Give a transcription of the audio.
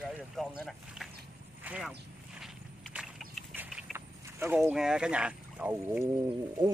Được con nữa nè. Thấy không? Cá rô nghe cả nhà. Trời ơi.